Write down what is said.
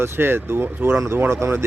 છે. ચૂરાનો ધુવાડો તમને.